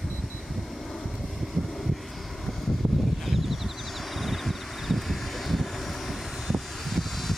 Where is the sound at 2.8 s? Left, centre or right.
Right.